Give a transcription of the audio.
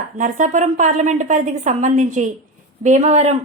Narasapuram parliament పరిధికి సంబంధించి భీమవరం,